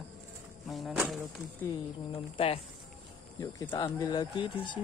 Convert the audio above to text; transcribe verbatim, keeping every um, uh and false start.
Mainan Hello Kitty, minum teh. Yuk kita ambil lagi di sini.